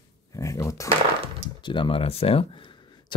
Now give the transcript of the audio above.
네, 이것도 찌다 말았어요.